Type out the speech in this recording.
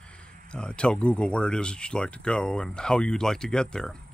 Tell Google where it is that you'd like to go and how you'd like to get there.